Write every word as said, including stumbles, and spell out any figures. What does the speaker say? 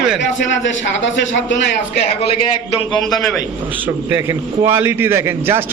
আছে না যে স্বাদ আছে সাধ্য নাই, আজকে হ্যাঁ একদম কম দামে ভাই। দর্শক দেখেন কোয়ালিটি দেখেন, জাস্ট।